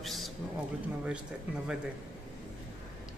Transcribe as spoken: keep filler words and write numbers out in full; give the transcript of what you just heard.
С оглед на В Д.